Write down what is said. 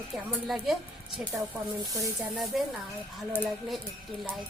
কেমন লাগে সেটাও কমেন্ট করে জানাবেন। আর ভালো লাগলে একটি লাইক।